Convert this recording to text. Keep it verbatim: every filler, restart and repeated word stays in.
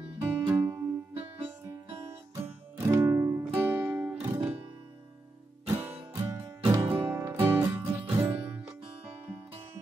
(no speech)